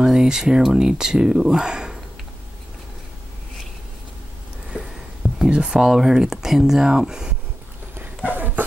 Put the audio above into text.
One of these here, we'll need to use a follower here to get the pins out.